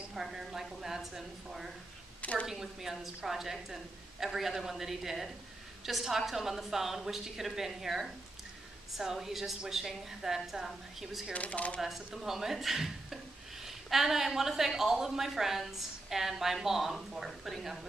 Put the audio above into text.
Partner, Michael Madsen, for working with me on this project and every other one that he did. Just talked to him on the phone, wished he could have been here. So he's just wishing that he was here with all of us at the moment. And I want to thank all of my friends and my mom for putting up with